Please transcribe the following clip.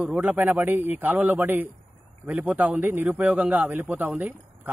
రోడ్లపైన పడి ఈ కాలువల్లో పడి వెళ్ళిపోతూ ఉంది, నిరుపయోగంగా వెళ్ళిపోతూ ఉంది.